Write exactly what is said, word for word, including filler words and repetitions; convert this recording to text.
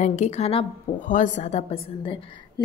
Maggi खाना बहुत ज़्यादा पसंद है।